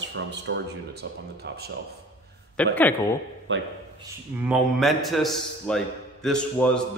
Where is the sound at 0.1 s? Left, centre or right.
Right.